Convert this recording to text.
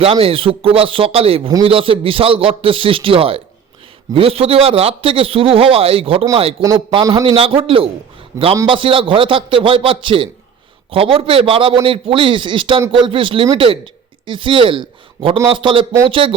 গ্রামে শুক্রবার সকালে ভূমিধসে বিশাল গর্তের সৃষ্টি হয়। বৃহস্পতিবার রাত থেকে শুরু হওয়া এই ঘটনায় কোনো প্রাণহানি না ঘটলেও গ্রামবাসীরা ঘরে থাকতে ভয় পাচ্ছেন। খবর পেয়ে বারাবনির police eastern coalfields limited ECL ঘটনাস্থলে পৌঁছে।